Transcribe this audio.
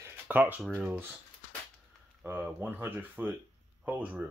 Coxreels 100-foot hose reel.